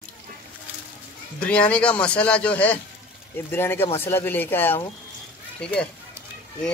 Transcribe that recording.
बिरयानी का मसाला जो है, ये बिरयानी का मसाला भी लेके आया हूँ, ठीक है। ये।